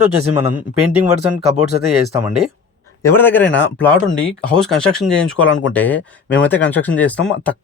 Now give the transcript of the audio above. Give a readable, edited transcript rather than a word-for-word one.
వచ్చేసి మనం painting works and cupboards అయితే చేస్తామండి. ఎవరి దగ్గరైనా ప్లాట్ ఉండి హౌస్ కన్స్ట్రక్షన్ చేయించుకోవాలనుకుంటే మేమైతే కన్స్ట్రక్షన్ చేస్తాం.